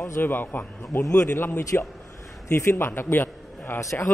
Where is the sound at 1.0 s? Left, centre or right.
Left.